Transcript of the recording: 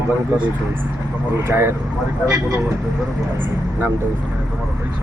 બંધ કરું છું એવું જાહેર નામ દઉં છું.